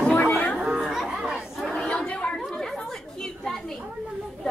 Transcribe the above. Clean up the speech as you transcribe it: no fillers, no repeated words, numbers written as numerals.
You'll do our look cute, doesn't he?